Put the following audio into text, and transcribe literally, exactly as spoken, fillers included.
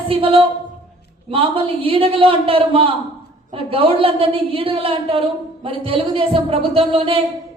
రాయలసీమలో మామూలు ఈడుగలు అంటారు, మా గౌడ్లందరినీ ఈడుగలు అంటారు. మరి తెలుగుదేశం ప్రభుత్వంలోనే.